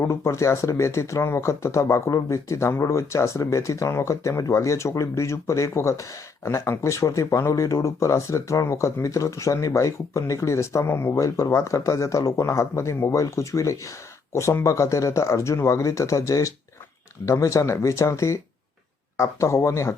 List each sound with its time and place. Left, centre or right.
0.0 s speech: left